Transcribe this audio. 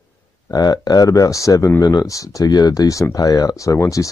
At about 7 minutes to get a decent payout. So once you